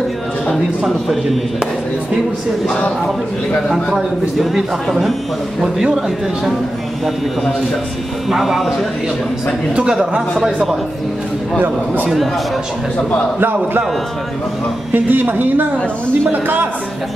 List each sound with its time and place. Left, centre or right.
0.8 s a man's voice: centre
3.6 s a man's voice: centre
8.3 s a man's voice: centre
9.8 s a man's voice: centre
14.9 s a woman's voice: right